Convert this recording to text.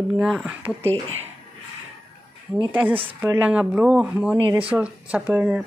Nga puti. Ngita sa perla nga blue, mo ni result sa.